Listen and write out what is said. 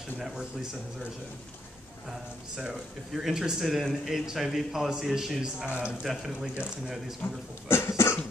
Network, Lisa Hazarjian. So if you're interested in HIV policy issues, definitely get to know these wonderful folks.